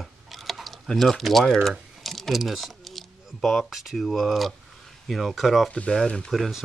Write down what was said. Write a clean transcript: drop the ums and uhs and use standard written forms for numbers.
Enough wire in this box to you know, cut off the bed and put in some.